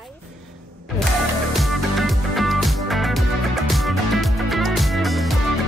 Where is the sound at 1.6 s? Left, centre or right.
Centre.